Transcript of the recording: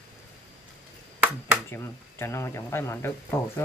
Cho nó mà chọn cái mà được bổ.